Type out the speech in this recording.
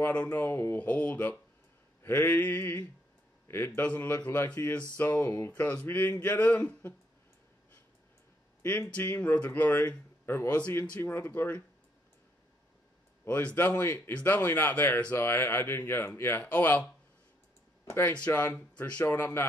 I don't know. Hold up. Hey, it doesn't look like he is so, because we didn't get him in Team Road to Glory. Or was he in Team Road to Glory? Well, he's definitely not there, so I didn't get him. Yeah. Oh, well. Thanks, Sean, for showing up now.